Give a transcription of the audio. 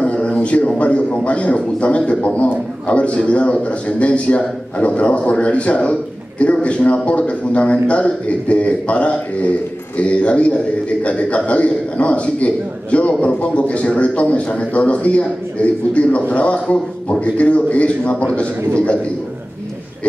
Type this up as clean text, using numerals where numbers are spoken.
Renunciaron varios compañeros justamente por no haberse dado trascendencia a los trabajos realizados. Creo que es un aporte fundamental para la vida de Carta Abierta, ¿no? Así que yo propongo que se retome esa metodología de discutir los trabajos, porque creo que es un aporte significativo.